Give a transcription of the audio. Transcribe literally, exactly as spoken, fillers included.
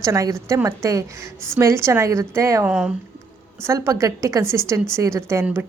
ಚೆನ್ನಾಗಿರುತ್ತೆ ಮತ್ತು ಸ್ಮೆಲ್ ಚೆನ್ನಾಗಿರುತ್ತೆ, ಸ್ವಲ್ಪ ಗಟ್ಟಿ ಕನ್ಸಿಸ್ಟೆನ್ಸಿ ಇರುತ್ತೆ ಅಂದ್ಬಿಟ್ಟು.